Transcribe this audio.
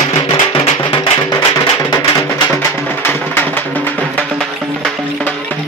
(no speech)